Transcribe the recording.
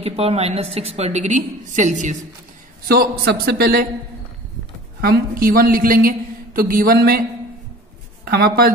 की power -6 per degree Celsius. So सबसे पहले हम गिवन लिख लेंगे। तो गिवन में हमारे पास।